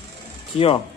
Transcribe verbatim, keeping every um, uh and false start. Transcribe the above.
Aqui, ó.